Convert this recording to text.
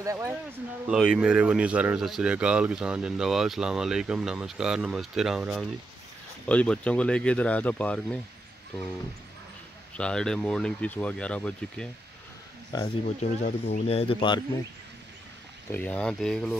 लो जी मेरे बनी सारे सत श्री अकाल, किसान जिंदाबाद, अस्सलाम वालेकुम, नमस्कार, नमस्ते, राम राम जी। और जी बच्चों को लेके इधर आया था पार्क में, तो सैटरडे मॉर्निंग थी, 11:15 बज चुके हैं। ऐसे ही बच्चों के साथ घूमने आए थे पार्क में। तो यहाँ देख लो।